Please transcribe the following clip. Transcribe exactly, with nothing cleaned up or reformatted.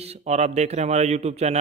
और आप देख रहे हैं हमारा यूट्यूब चैनल।